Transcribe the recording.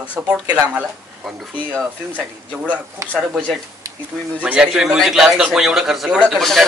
Support केला आम्हाला की फिल्मसाठी जेवढं खूप सारं बजेट की तुम्ही म्युझिक म्हणजे actually music ला आजकाल कोण एवढं खर्च करत नाही, पण.